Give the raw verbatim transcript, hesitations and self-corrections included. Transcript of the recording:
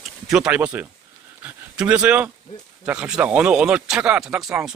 비옷 다 입었어요. 준비됐어요? 네. 자, 갑시다. 오늘, 오늘 차가 자작상.